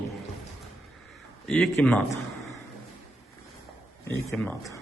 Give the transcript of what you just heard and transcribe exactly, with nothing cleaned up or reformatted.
І кімната. І кімната.